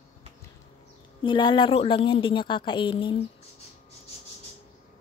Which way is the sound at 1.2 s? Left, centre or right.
Centre.